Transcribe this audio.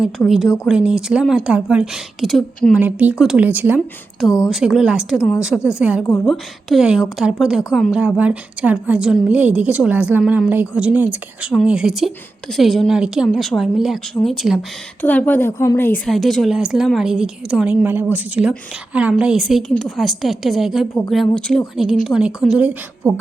একটু ভিডিও করে নিয়েছিলাম আর তারপর কিছু মানে পিকও তুলেছিলাম, তো সেগুলো লাস্টে তোমাদের সাথে শেয়ার করব। তো যাই হোক, তারপর দেখো আমরা আবার 4-5 জন মিলে এইদিকে চলে আসলাম। মানে আমরা এই কজনই আজকে একসঙ্গে এসেছি, তো সেই জন্য আর কি আমরা সবাই মিলে একসঙ্গে ছিলাম। তো তারপর দেখো আমরা এই সাইডে চলে আসলাম, আর এদিকে তো অনেক মেলা বসেছিলো। আর আমরা এসেই কিন্তু ফার্স্টে একটা জায়গায় প্রোগ্রাম হচ্ছিলো, ওখানে কিন্তু অনেকক্ষণ ধরে।